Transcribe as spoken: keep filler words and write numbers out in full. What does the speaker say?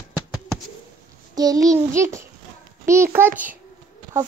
Gelincik birkaç.